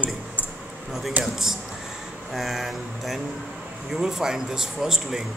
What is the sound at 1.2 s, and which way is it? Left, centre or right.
Speech, right.